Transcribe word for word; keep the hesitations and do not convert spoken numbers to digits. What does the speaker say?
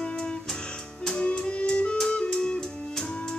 (no speech)